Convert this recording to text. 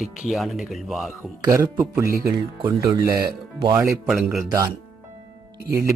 வாடிக்கையான நிகழ்வாகும். கருப்பு புள்ளிகள் கொண்டுள்ள வாழைப்பழங்கள்தான்.